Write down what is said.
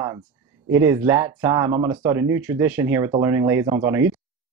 It is that time. I'm going to start a new tradition here with the Learning Liaisons on our YouTube.